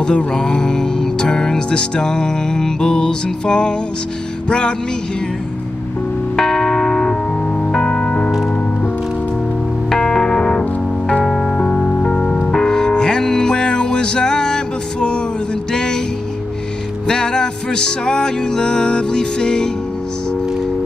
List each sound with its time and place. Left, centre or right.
0.0 s music: centre
6.3 s music: centre
9.8 s music: centre
11.2 s piano: centre
11.5 s music: left
12.0 s music: centre
17.1 s music: centre